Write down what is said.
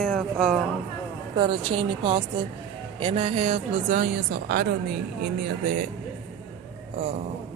Have fettuccine pasta and I have lasagna, so I don't need any of that.